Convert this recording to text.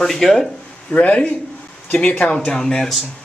Pretty good. You ready? Give me a countdown, Madison.